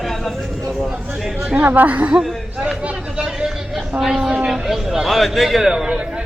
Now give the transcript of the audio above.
Merhaba. Aa. Ahmet ne geliyor?